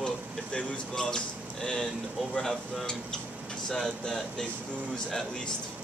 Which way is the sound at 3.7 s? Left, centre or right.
Centre.